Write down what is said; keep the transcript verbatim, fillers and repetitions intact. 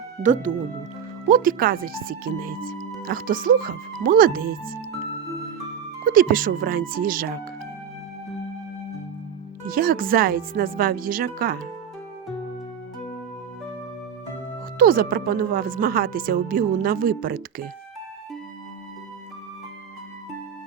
додому. От і казочці кінець. А хто слухав, молодець. Куди пішов вранці їжак? Як заєць назвав їжака? Хто запропонував змагатися у бігу на випередки?